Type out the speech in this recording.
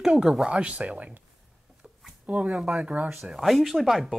Go garage sailing. What are we going to buy at garage sales? I usually buy books.